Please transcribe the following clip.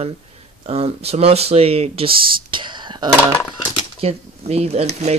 So mostly just get me the information.